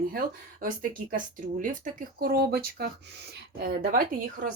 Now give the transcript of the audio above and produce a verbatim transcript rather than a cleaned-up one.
Ось такі кастрюлі в таких коробочках. Е, Давайте їх.